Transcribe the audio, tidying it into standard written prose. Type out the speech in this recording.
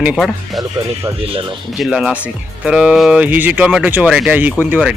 निफाड. तालुका निफाड, जिल्हा नाशिक. जिल्हा नाशिक. तर ही जी टोमॅटोची व्हरायटी आहे, ही कोणती व्हरायटी?